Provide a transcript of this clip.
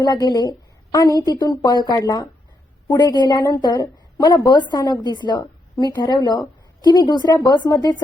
गेले आणि तिथून पळ काढला. पुढे गेल्यानंतर मला बस स्थानक दिसलं. मी ठरवलं की मी दुसऱ्या बसमध्ये.